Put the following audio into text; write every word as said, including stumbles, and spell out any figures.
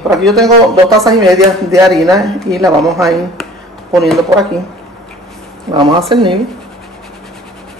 Por aquí yo tengo dos tazas y media de harina y la vamos a ir poniendo por aquí. La vamos a cernir.